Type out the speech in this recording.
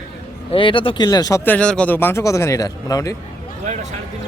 এটা তো কিনলেন 87,000, কত মাংস কতখানি এটার মোটামুটি?